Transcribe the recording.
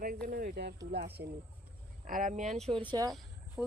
একজনের ওইটা আর ফুল আসেনি। আর আমি আন সরিষা ফুল।